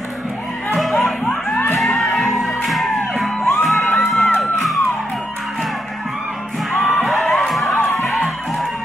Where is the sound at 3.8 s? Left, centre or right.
Left.